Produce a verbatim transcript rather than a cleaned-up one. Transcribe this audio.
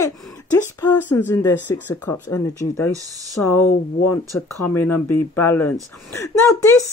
This person's in their Six of Cups energy. They so want to come in and be balanced. Now, this